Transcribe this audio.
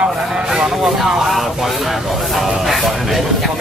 Qua nó qua. Coi cái nào rồi. Coi cái này.